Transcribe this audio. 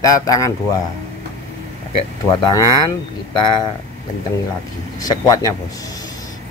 Kita tangan dua, pakai dua tangan kita kencengi lagi sekuatnya bos.